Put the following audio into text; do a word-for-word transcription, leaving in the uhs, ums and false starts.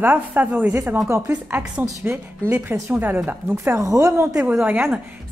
Va favoriser, ça va encore plus accentuer les pressions vers le bas. Donc faire remonter vos organes,